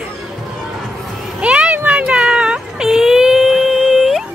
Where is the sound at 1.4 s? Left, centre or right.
Centre.